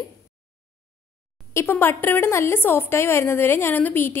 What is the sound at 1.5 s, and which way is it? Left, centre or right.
A woman's voice, left.